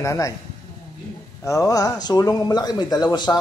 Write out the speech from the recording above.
Nanay. Oo ha, sulong ang malaki. May dalawa sa.